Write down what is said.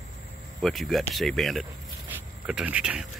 What you got to say, Bandit? Adventure Time.